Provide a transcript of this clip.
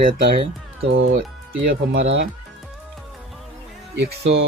रहता है। तो पीएफ हमारा 100।